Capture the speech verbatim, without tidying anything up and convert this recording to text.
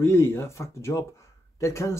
Really, yeah, fuck the job. That kind of.